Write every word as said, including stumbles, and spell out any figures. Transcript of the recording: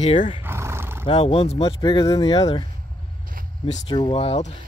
Here. Wow, one's much bigger than the other. Mister Wild.